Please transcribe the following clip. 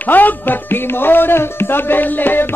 ہو بکی موڑ تبیلے۔